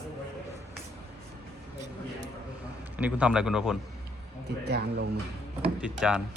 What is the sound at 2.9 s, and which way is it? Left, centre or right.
Speech, centre.